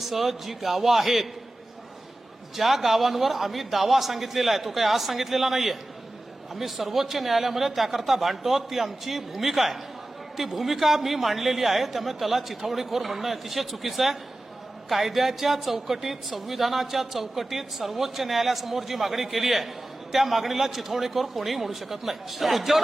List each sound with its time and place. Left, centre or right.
0.0 s a man's voice: centre
2.6 s speech: centre